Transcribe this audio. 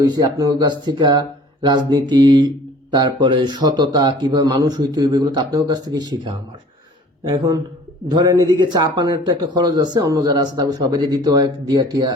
হয়েছি আপনাদের কাছ থেকে রাজনীতি, তারপরে সততা, কিভাবে মানুষ হইতে হইবে, এগুলো তো আপনাদের কাছ থেকে শেখা আমার। এখন ধরেন এদিকে চা পানের তো একটা খরচ আছে, অন্য যারা আছে তাকে সবাই দিতে হয়, দিয়া টিয়া।